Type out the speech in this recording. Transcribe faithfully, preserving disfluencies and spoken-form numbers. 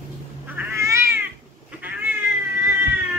(no speech)